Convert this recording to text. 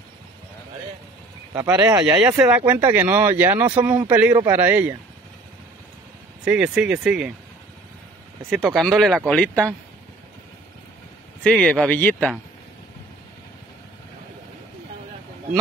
Está pareja, ya se da cuenta que no, ya no somos un peligro para ella. Sigue, sigue, sigue. Así tocándole la colita. Sigue, babillita.